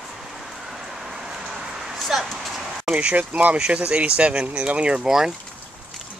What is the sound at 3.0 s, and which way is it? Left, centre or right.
Speech, right.